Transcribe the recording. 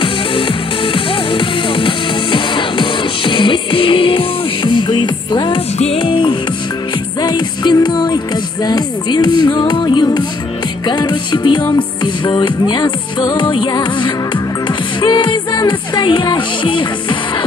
Мы с ними можем быть слабей, за их спиной, как за стеною. Короче, пьем сегодня стоя. Мы за настоящих.